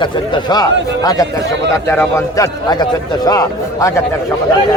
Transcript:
1400, আগে 1350, 1350, আগে 1400, আগে 1350।